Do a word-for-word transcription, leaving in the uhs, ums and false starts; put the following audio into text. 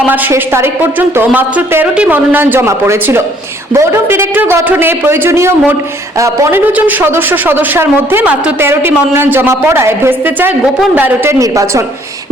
জমার শেষ তারিখ পর্যন্ত মাত্র তেরোটি মনোনয়ন জমা পড়েছিল। Board of director গঠনে প্রয়োজনীয় মোট পনেরো জন সদস্য সদস্যার মধ্যে মাত্র তেরোটি মনোনয়ন জমা পড়ায় ভেস্তে যায় গোপন ব্যালটের নির্বাচন।